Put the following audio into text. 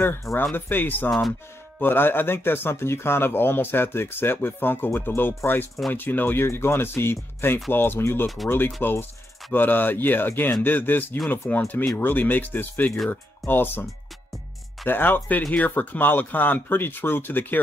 Around the face, but I think that's something you kind of almost have to accept with Funko with the low price point. You know, you're going to see paint flaws when you look really close. But yeah, again, this uniform to me really makes this figure awesome. The outfit here for Kamala Khan, pretty true to the character.